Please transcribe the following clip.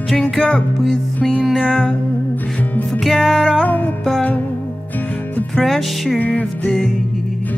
Drink up with me now and forget all about the pressure of days.